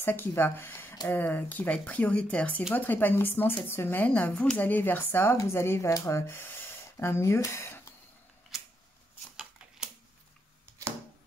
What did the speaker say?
Ça qui va être prioritaire. C'est votre épanouissement cette semaine. Vous allez vers ça, vous allez vers un mieux.